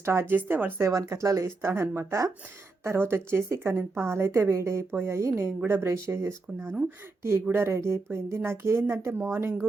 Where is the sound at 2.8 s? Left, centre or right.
Right.